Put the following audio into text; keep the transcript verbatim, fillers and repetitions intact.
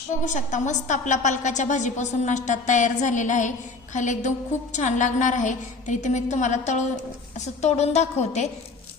बघू शकता, मस्त आपला पालकाच्या भाजीपासून नाश्ता तयार झालेला आहे. खायला एकदम खूप छान लागणार आहे. तर इथे मी तुम्हाला तळून असं तोडून दाखवते.